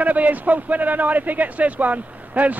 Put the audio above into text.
Going to be his fourth win of the night if he gets this one. And